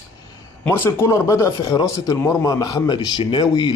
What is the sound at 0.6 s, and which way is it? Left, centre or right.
A man's voice, centre.